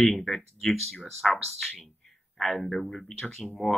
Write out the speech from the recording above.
That gives you a substring, and we'll be talking more.